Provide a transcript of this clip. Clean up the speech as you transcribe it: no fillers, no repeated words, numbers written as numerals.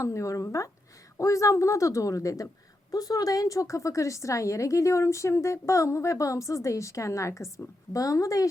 Anlıyorum ben. O yüzden buna da doğru dedim. Bu soruda en çok kafa karıştıran yere geliyorum şimdi. Bağımlı ve bağımsız değişkenler kısmı. Bağımlı